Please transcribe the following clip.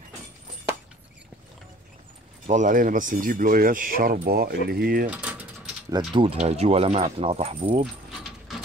ضل علينا بس نجيب له إيش؟ شربة اللي هي للدود، هاي جوا لماء بتنعطى حبوب.